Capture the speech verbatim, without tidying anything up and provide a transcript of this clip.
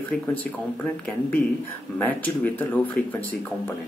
Frequency component can be merged with the low frequency component.